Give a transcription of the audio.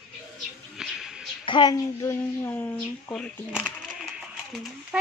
Kan dun yung kurtina. Kurtina.